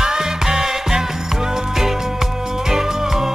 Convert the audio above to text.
(no speech)